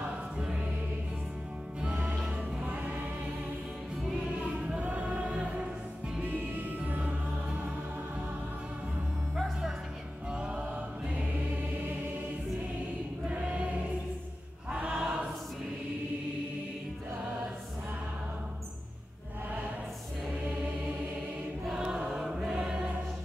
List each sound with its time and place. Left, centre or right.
0.0 s music: centre
2.6 s music: right
4.7 s music: right
6.2 s music: right
7.0 s music: right
10.3 s music: right
13.3 s choir: right
14.7 s choir: right
21.6 s choir: centre